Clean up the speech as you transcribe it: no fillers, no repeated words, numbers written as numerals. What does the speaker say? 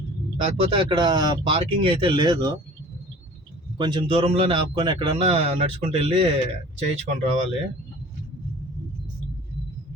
కాకపోతే అక్కడ పార్కింగ్ అయితే లేదు. కొంచెం దూరంలోనే ఆపుకొని ఎక్కడన్నా నడుచుకుంటూ వెళ్ళి చేయించుకొని రావాలి.